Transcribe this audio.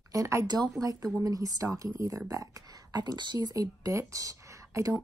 And I don't like the woman he's stalking either, Beck. I think she's a bitch. I don't